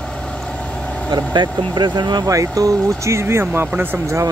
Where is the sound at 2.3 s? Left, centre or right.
Right.